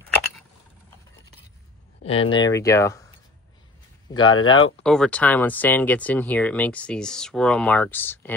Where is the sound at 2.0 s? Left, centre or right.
Centre.